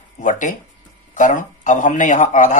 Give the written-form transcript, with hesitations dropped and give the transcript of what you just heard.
बटे कर्ण। अब हमने यहाँ आधा।